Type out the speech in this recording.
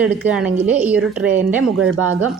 എടുക്കുകയാണെങ്കിൽ ഈ ഒരു ട്രേന്റെ മുകൾ ഭാഗം.